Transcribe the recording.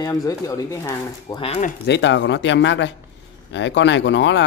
Em giới thiệu đến cái hàng này của hãng này, giấy tờ của nó tem mác đây. Đấy, con này của nó là.